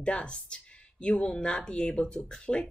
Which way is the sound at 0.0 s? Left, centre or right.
Left.